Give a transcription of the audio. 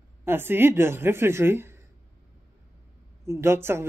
Essayez de réfléchir, d'observer.